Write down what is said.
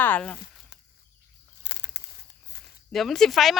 เดี๋ยวมันสิไฟ